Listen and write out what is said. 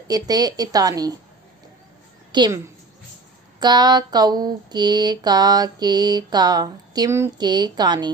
इते, इतानी। किम। का, कऊ, के, का, के, का, किम, के, कानी।